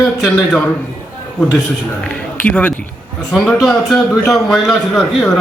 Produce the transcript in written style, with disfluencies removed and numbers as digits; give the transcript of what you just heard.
চেন্নাই যাওয়ার উদ্দেশ্য ছিল আর কি। কিভাবে কি? সন্দেহটা হচ্ছে দুইটা মহিলা ছিল আর কি, ওরা।